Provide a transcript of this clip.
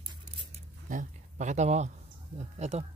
Ayan, pakita mo. Ito.